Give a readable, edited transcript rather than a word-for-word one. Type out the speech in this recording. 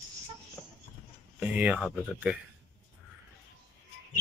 यहाँ पे तक है।